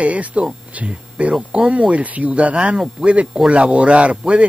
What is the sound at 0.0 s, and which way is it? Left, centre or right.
A man's voice, right.